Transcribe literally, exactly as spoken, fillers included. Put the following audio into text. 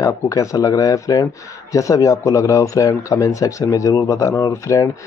आपको कैसा लग रहा है फ्रेंड, जैसा भी आपको लग रहा हो friend comment section में ज़रूर बताना। और फ्रेंड।